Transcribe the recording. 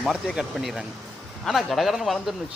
மரத்தையே cut பண்ணிடுறாங்க. ஆனால் கடகடன்னு வளர்ந்துருன்னு.